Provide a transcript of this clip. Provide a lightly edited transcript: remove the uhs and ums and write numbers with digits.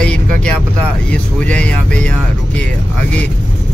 इनका क्या पता ये सो जाए यहाँ पे या रुके आगे।